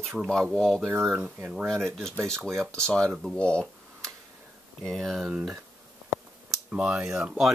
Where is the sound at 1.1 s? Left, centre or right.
Centre.